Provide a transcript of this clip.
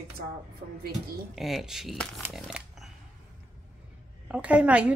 TikTok from Vicky. Add cheese in it. Okay, now you